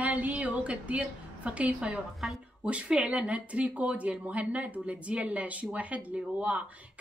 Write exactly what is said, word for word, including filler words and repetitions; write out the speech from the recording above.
ليه وكدير، فكيف يعقل؟ واش فعلا هاد التريكو ديال مهند ولا ديال شي واحد اللي هو؟